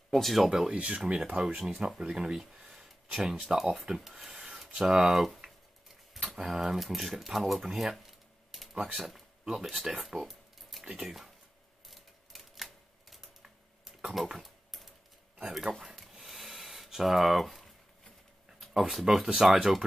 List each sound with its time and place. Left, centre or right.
0.1 s speech: centre
0.5 s speech: centre
0.7 s speech: right; by 7.6 s centre
7.6 s a sound: centre
8.9 s speech: centre
11.9 s typewriter: centre
13.8 s typing: centre
15.8 s a sound: centre
18.7 s speech: centre